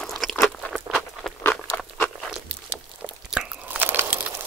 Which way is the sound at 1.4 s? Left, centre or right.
Left.